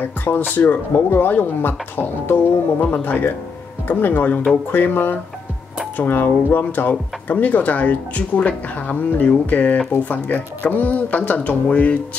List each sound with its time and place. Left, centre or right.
0.0 s speech: left